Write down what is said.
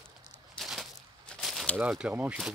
Là, clairement, je sais pas.